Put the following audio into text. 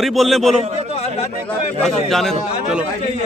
बोलने बोलो, जाने दो, चलो।